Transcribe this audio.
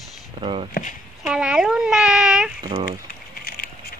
Terus. Sama Luna. Terus.